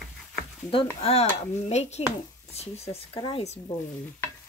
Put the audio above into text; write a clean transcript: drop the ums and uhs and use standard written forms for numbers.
Don't, making, Jesus Christ, boy.